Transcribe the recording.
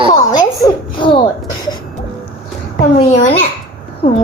ของเล่นสุดโปรด แต่มีวะเนี่ย